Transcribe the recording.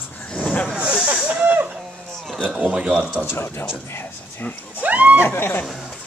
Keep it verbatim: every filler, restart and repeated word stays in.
Oh my god, I thought you were ninja.